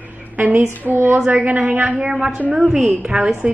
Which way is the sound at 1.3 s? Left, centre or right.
Right.